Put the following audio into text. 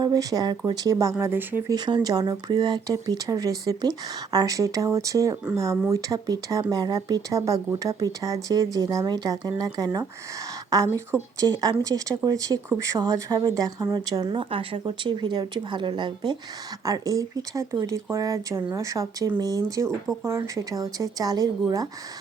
পর্বে শেয়ার করছি বাংলাদেশের ভীষণ জনপ্রিয় একটা পিঠার রেসিপি, আর সেটা হচ্ছে মুইঠা পিঠা, মেরা পিঠা বা গোটা পিঠা, যে যে নামেই ডাকেন না কেন। আমি চেষ্টা করেছি খুব সহজভাবে দেখানোর জন্য। আশা করছি ভিডিওটি ভালো লাগবে। আর এই পিঠা তৈরি করার জন্য সবচেয়ে মেইন যে উপকরণ সেটা হচ্ছে চালের গুঁড়া।